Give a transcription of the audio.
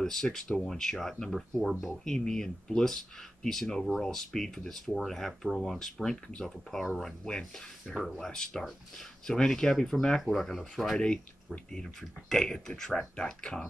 The 6-1 shot. Number 4, Bohemian Bliss. Decent overall speed for this 4.5 furlong sprint. Comes off a power run win in her last start. So handicapping from Aqueduct on a Friday. Rick Needham for dayatthetrack.com.